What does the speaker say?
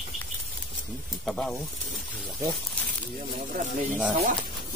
Taba oh. Laki. Yan mga brad, may sawa.